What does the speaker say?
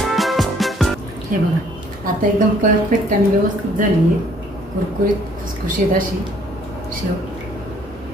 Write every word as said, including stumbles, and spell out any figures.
हे बघा, आता एकदम परफेक्ट आणि व्यवस्थित झाली आहे, कुरकुरीत खुसखुशीत अशी शेव.